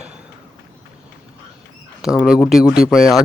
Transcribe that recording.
তো আমরা গুটি গুটি পায়ে।